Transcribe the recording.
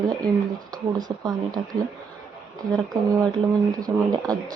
इमलीचं थोडंसं पाणी टाकलं. ते जरा कमी वाटलं म्हणून त्याच्यामध्ये.